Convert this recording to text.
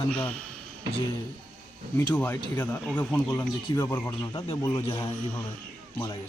এখানকার যে মিঠু ভাই ঠিকাদার, ওকে ফোন করলাম যে কী ব্যাপার ঘটনাটা, দিয়ে বললো যে হ্যাঁ, এইভাবে মারা গেছে।